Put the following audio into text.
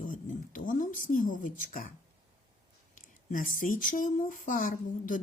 Одним тоном сніговичка. Насичуємо фарбу.